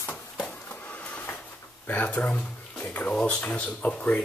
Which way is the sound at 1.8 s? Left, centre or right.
Left.